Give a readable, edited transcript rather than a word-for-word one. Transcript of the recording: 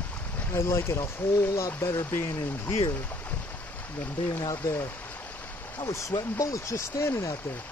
I like it a whole lot better being in here than being out there. I was sweating bullets just standing out there.